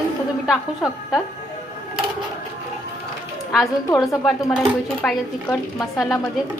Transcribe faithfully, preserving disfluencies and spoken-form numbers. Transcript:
तर तुम्ही टाकू शकता. अजून थोडंसं फार तुम्हाला मिरची पाहिजे तिखट मसाल्यामध्ये.